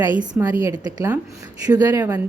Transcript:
Rice மாதிரி எடுத்துக்கலாம். சுகரை வந்து.